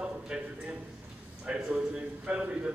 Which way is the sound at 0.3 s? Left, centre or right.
Centre.